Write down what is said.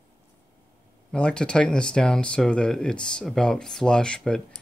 I like to tighten this down so that it's about flush, but